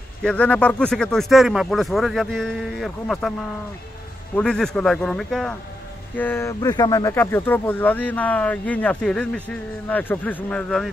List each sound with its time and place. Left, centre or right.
0.2 s speech: centre
4.4 s speech: centre